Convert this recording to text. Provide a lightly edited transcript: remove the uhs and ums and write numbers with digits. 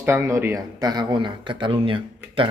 Hostal Noria, Tarragona, Cataluña.